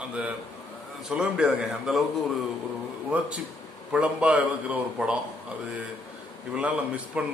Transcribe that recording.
அந்த சொல்லவே முடியாதுங்க, அந்த அளவுக்கு ஒரு ஒரு உணர்ச்சி பிளம்பா இருக்கிற ஒரு படம் அது. இவ்வளவு நாள் நான் மிஸ்.